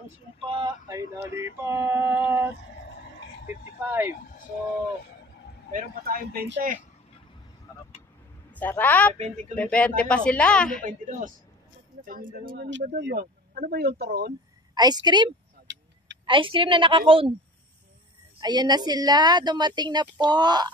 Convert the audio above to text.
Ang sumpa ay nalipas. 55. So, meron pa tayong 20. Sarap. May 20 kilometers May 20 pa sila. 22. Sa inyong dalawa ni Madam, ah. Ano ba yung turon? Ice cream. Ice cream na naka-cone. Ayan na sila. Dumating na po.